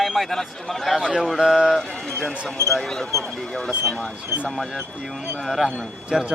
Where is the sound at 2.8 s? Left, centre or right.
Centre.